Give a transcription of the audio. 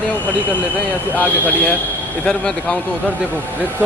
खड़ी कर लेते हैं, ऐसे आगे खड़ी है। इधर मैं दिखाऊं तो उधर देखो रिक्शों।